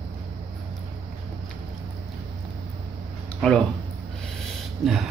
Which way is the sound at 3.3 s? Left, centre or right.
Centre.